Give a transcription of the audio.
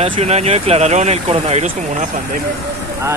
Hace un año declararon el coronavirus como una pandemia. Ah,